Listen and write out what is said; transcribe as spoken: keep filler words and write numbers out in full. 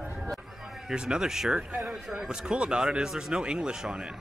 Here's another shirt. What's cool about it is there's no English on it.